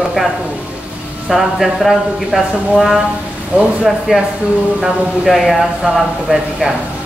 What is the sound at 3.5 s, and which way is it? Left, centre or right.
Speech, right.